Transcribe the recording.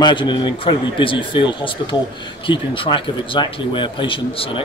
Imagine in an incredibly busy field hospital, keeping track of exactly where patients and